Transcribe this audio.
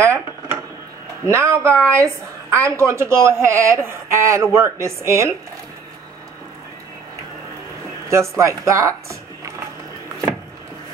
Now guys, I'm going to go ahead and work this in just like that.